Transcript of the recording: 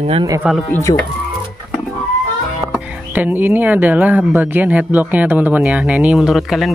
Dengan Evalube hijau. Dan ini adalah bagian head blocknya teman-teman ya. Nah ini menurut kalian